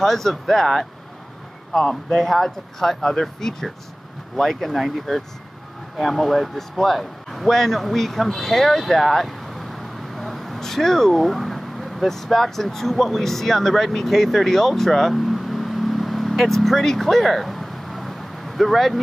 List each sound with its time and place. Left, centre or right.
0.0 s speech: centre
1.7 s speech: centre
2.2 s speech: centre